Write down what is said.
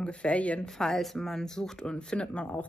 Ungefähr jedenfalls. Wenn man sucht und findet man auch.